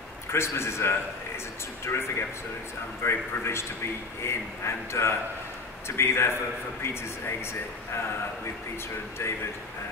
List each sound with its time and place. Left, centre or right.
0.3 s a man's voice: left